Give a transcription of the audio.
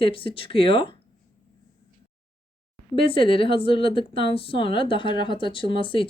Tepsi çıkıyor. Bezeleri hazırladıktan sonra daha rahat açılması için